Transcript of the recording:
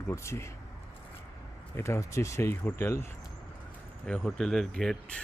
করছি। এটা হচ্ছে সেই হোটেল, এই হোটেলের গেট।